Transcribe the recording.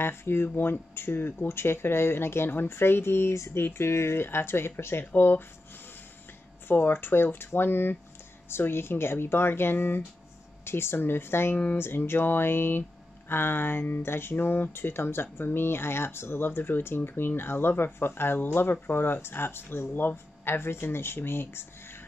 If you want to go check her out, and again on Fridays they do a 20% off for 12 to 1, so you can get a wee bargain, taste some new things, enjoy. And as you know, two thumbs up from me. I absolutely love the Protein Queen. I love her products. I absolutely love everything that she makes.